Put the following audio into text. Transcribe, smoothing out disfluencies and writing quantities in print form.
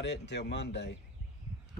It until Monday.